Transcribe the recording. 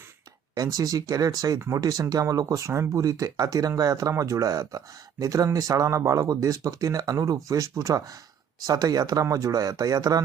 NCC cadet સહિત મોટી સંખ્યામાં લોકો સ્વયંભૂ રીતે આ તિરંગા યાત્રામાં જોડાયા હતા. નેત્રંગની શાળાના બાળકો દેશભક્તિને અનુરૂપ વેશભૂષા સાથે યાત્રામાં જોડાયા હતા. યાત્રા.